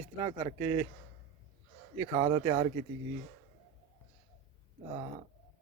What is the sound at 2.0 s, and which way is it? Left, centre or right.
Speech, centre.